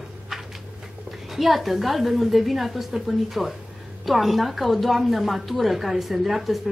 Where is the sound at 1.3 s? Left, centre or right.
Centre.